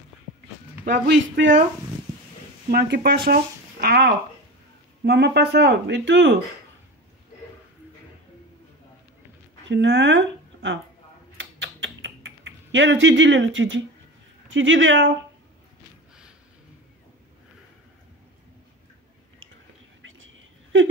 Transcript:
बाबू इस पे आओ, माँ के पास आओ, आओ मामा पास आओ बेटू। सुना आओ, ये लो चीजी ले लो, चीजी चीजी दे आओ।